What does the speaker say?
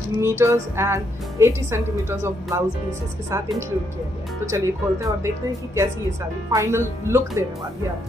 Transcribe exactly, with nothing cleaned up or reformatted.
Meters and eighty centimeters of blouse piece इसके साथ include किया गया है। तो चलिए खोलते हैं और देखते हैं कि कैसी ये साड़ी फाइनल लुक देने वाली है आपको।